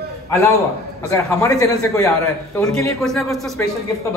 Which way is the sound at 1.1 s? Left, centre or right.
Centre.